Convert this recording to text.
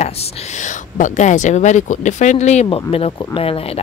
But guys, everybody cook differently, but me not cook mine like that.